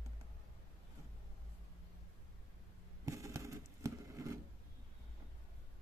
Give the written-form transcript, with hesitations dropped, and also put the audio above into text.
(no speech)